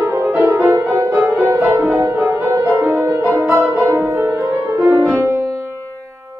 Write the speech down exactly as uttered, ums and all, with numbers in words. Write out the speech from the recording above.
(no speech)